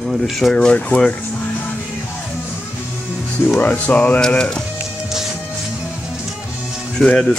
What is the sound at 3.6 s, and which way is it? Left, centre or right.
Music, left.